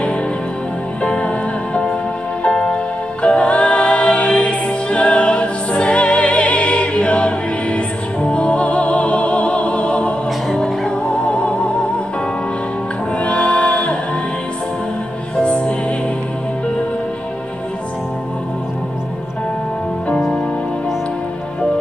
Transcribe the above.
Christ the Savior is born. Christ the Savior is born.